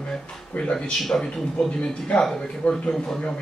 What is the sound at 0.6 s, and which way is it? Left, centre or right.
Speech, centre.